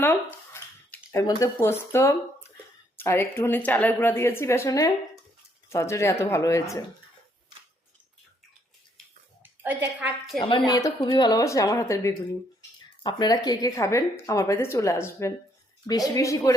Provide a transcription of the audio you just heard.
এর মধ্যে পোস্ত আর একটুখানি চালের গুঁড়া দিয়েছি বেসনে, তার জন্য এত ভালো হয়েছে। ওইটা খাচ্ছে। আমার মেয়ে তো খুবই ভালোবাসে আমার হাতের বেগুনি। আপনারা কে কে খাবেন আমার বাড়িতে চলে আসবেন, বেশি বেশি করে।